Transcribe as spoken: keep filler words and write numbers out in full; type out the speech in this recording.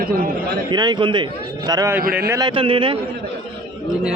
తినడానికి ఉంది. తర్వాత ఇప్పుడు ఎన్ని నెలలు అవుతుంది దీని?